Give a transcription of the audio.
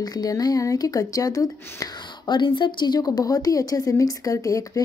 लेना है, यानी कि कच्चा दूध। और इन सब चीज़ों को बहुत ही अच्छे से मिक्स करके एक पेस्ट।